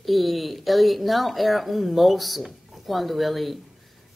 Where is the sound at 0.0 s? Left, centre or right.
Centre.